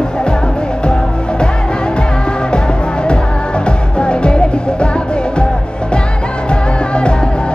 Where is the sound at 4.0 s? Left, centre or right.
Left.